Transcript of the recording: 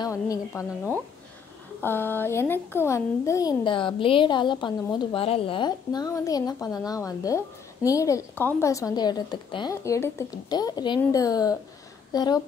வந்து நீங்கள் பண்ணணும். எனக்கு வந்து இந்த பிளேடால் பண்ணும்போது வரலை. நான் வந்து என்ன பண்ணேன்னா வந்து நீடில் காம்பஸ் வந்து எடுத்துக்கிட்டேன். எடுத்துக்கிட்டு 2 தடவை.